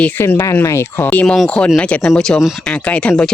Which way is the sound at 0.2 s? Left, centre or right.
Left.